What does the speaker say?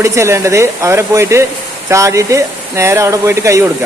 ചെല്ലേണ്ടത്. അവരെ പോയിട്ട് ചാടിയിട്ട് നേരെ അവിടെ പോയിട്ട് കൈ കൊടുക്കുക.